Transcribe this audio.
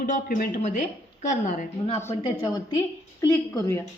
डॉक्युमेंटमध्ये करणार आहे, म्हणून आपण त्याच्यावरती क्लिक करूया.